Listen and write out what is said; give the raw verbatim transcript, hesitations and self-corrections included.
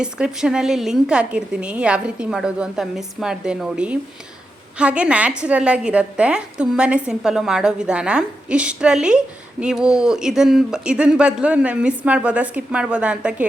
ಡಿಸ್ಕ್ರಿಪ್ಷನಲ್ಲಿ ಲಿಂಕ್ ಹಾಕಿರ್ತೀನಿ, ಯಾವ ರೀತಿ ಮಾಡೋದು ಅಂತ ಮಿಸ್ ಮಾಡಿದೆ ನೋಡಿ. ಹಾಗೆ ನ್ಯಾಚುರಲ್ ಆಗಿರುತ್ತೆ, ತುಂಬಾ ಸಿಂಪಲ್ಲು ಮಾಡೋ ವಿಧಾನ. ಇಷ್ಟರಲ್ಲಿ ನೀವು ಇದನ್ನು ಇದನ್ನ ಬದಲು ಮಿಸ್ ಮಾಡ್ಬೋದಾ, ಸ್ಕಿಪ್ ಮಾಡ್ಬೋದಾ ಅಂತ ಕೇಳಿ.